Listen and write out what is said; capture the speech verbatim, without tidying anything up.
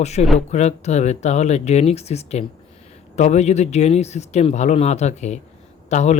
অবশ্যই লক্ষ্য রাখতে হবে, তাহলে ড্রেনিং সিস্টেম। টবে যদি ড্রেনিং সিস্টেম ভালো না থাকে তাহলে।